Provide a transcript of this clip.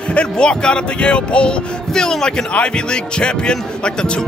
And walk out of the Yale Bowl feeling like an Ivy League champion, like the